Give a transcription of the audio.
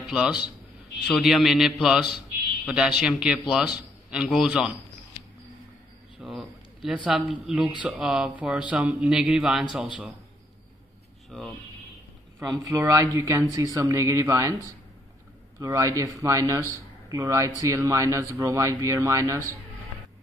Plus, sodium Na plus, potassium K plus, and goes on. So let's have looks for some negative ions also. So from fluoride you can see some negative ions: fluoride F minus, chloride Cl minus, bromide Br minus.